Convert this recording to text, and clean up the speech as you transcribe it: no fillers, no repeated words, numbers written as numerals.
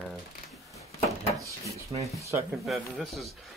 Excuse me, second bedroom. This is